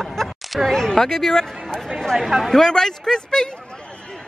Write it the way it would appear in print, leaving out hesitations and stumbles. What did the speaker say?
I'll give you a... You want Rice Krispie?